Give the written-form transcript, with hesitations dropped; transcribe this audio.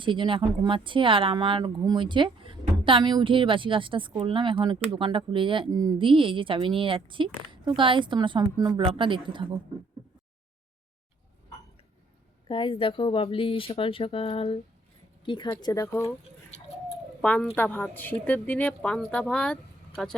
সেই জন্য এখন ঘুমাচ্ছে আর আমার ঘুম হয়েছে। তো আমি উঠে বাসি কাজ টাজ করলাম, এখন একটু দোকানটা খুলে দিই, এই যে চাবি নিয়ে যাচ্ছি। তো গাইস তোমরা সম্পূর্ণ ব্লগটা দেখতে থাকো। গাইস দেখো বাবলি সকাল সকাল কি খাচ্ছে দেখো, পান্তা ভাত। শীতের দিনে পান্তা ভাত, কাঁচা।